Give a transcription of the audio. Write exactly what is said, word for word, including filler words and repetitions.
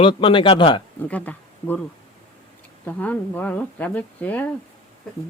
বলদ মানে গাধা। গাদা গরু। তখন বলদটা বেচছে।